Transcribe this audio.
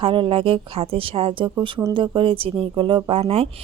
ভালো লাগে, হাতের সাহায্য খুব সুন্দর করে জিনিসগুলো বানায়।